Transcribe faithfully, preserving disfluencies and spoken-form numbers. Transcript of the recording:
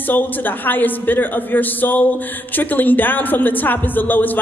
Sold to the highest bidder of your soul, trickling down from the top is the lowest.